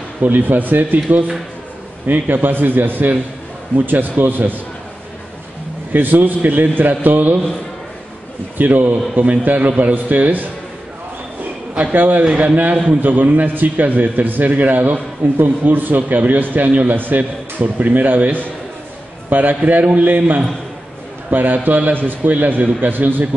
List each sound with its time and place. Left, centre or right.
0.2 s a man's voice: right
2.0 s a man's voice: right
5.9 s a man's voice: right
8.5 s a man's voice: right
11.9 s a man's voice: right
12.4 s a man's voice: right
12.8 s a man's voice: right